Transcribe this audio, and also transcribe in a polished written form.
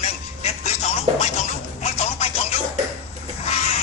ၼိုင်ႈ ၼႆႉ ပိုတ်ႇသွင်လူး ပႆသွင်လူး မၼ်းသွင်လူး ပႆသွင်လူး။